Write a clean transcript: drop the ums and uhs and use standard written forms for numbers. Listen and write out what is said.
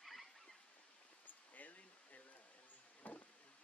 Edwin, el.